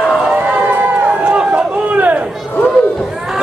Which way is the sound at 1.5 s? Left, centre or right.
Right.